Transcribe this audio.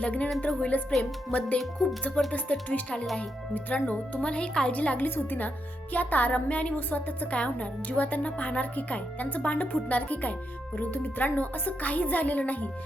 लग्नानंतर होईलच प्रेम मध्ये खूप जबरदस्त ट्विस्ट आलेला आहे. मित्रांनो, तुम्हाला ही काळजी लागलीच होती ना की आता रम्या आणि वसुआत्याचं काय होणार, जीवा त्यांना पाहणार की काय, त्यांचं भांडं फुटणार की काय? परंतु मित्रांनो, असं काहीच झालेलं नाही.